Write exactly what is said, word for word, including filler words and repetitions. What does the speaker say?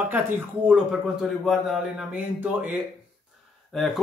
Spaccate il culo per quanto riguarda l'allenamento e eh,